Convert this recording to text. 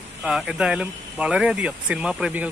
എന്തായാലും വളരെയധികം സിനിമാ പ്രേമികൾ.